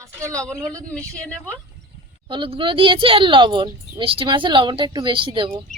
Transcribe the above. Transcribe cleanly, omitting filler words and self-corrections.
মাছটা লবণ হলুদ মিশিয়ে নেব। হলুদ গুঁড়ো দিয়েছি আর লবণ, মিষ্টি মাছের লবণটা একটু বেশি দেবো।